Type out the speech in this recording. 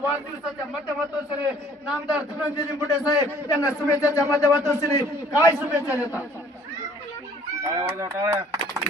वाढदिवसाच्या माध्यमातून श्री नामदार धनंजय मुंडे साहेब यांना शुभेच्छाच्या माध्यमातून श्री काय शुभेच्छा देतात? टाळ्या वाजवा, टाळ्या.